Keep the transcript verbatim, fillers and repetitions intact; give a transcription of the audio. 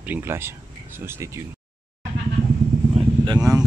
Spring clutch. So stay tune. Dengan.